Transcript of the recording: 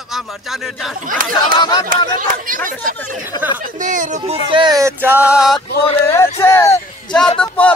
আমার জানের জান। বুকে চাঁদ পড়েছে, চাঁদ।